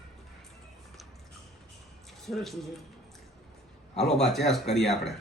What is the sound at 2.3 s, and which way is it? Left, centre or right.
Speech, centre.